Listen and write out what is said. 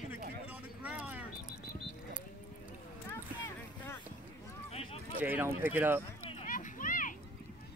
Jay don't pick it up.